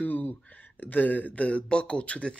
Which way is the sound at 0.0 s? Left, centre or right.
Left.